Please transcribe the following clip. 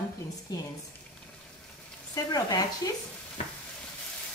Dumpling skins. Several batches.